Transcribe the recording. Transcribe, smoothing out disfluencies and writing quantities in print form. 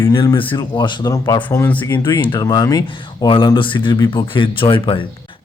Lionel মেসির অসাধারণ পারফরমেন্সে কিন্তু ইন্টার মায়ামি অরল্যান্ডো সিটির বিপক্ষে জয় পায়।